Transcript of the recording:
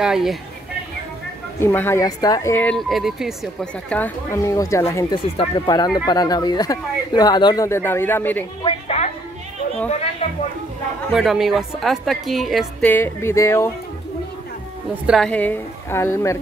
Calle. Y más allá está el edificio. Pues acá, amigos, ya la gente se está preparando para Navidad. Los adornos de Navidad, miren. Oh. Bueno, amigos, hasta aquí este video. Los traje al mercado.